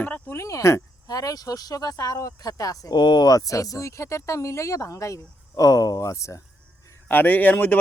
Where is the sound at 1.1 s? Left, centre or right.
Left.